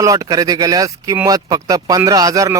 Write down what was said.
Lot खरेदी केल्यास किंमत फक्त 15,000.